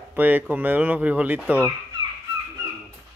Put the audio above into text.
Puede comer unos frijolitos.